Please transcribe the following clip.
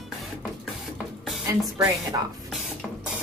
and spraying it off.